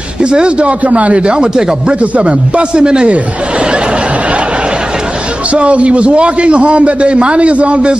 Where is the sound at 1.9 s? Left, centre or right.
Right.